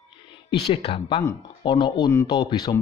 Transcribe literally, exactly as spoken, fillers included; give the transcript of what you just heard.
Isih gampang ana unta bisa.